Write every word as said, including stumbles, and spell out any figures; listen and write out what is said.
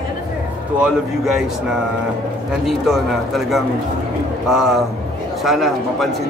To all of you guys na nandito na talagang uh, sana mapansin.